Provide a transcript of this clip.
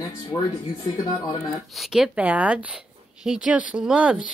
Next word that you think about automatically. Skip ads. He just loves.